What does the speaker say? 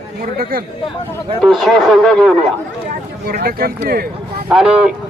पिशवी संघ घेऊन या. आणि.